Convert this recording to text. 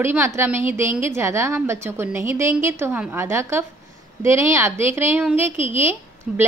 थोड़ी मात्रा में ही देंगे, ज़्यादा हम बच्चों को नहीं देंगे, तो हम आधा कप दे रहे हैं। आप देख रहे होंगे कि ये